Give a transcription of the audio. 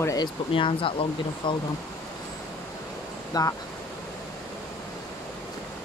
What it is, but my arm's that long enough, hold on. That.